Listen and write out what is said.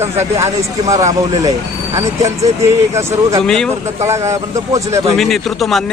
साठी अनेक स्कीमा राबवलेल्या आहे आणि त्यांचे ध्येय एका सर्व घटकांपर्यंत, तळागाळापर्यंत पोहोचले पाहिजे. तुम्ही नेतृत्व मान्य.